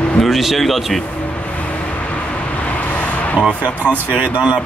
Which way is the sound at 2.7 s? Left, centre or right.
Left.